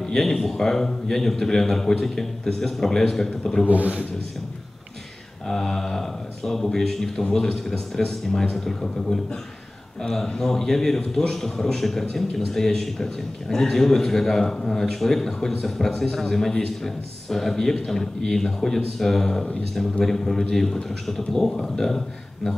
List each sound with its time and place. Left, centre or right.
0.0 s a man's voice: centre
3.6 s a man's voice: right
5.5 s a man's voice: centre